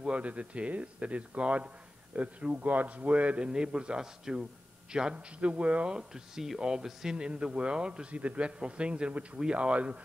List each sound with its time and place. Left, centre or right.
0.0 s a man's voice: right
5.9 s a man's voice: centre